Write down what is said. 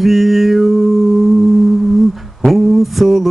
Viu um soluço.